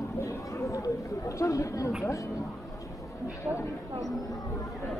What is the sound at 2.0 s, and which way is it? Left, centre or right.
Speech, left.